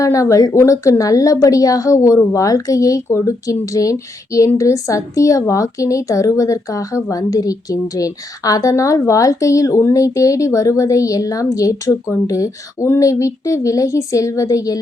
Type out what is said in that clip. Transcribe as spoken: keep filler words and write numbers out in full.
அவள் உனக்கு நல்லபடியாக ஒரு வாழ்க்கையை கொடுக்கின்றேன் என்று சத்திய வாக்கினை தருவதற்காக வந்திருக்கின்றேன். அதனால் வாழ்க்கையில் உன்னை தேடி வருவதை எல்லாம் ஏற்றுக்கொண்டு உன்னை விட்டு விலகி செல்வதை.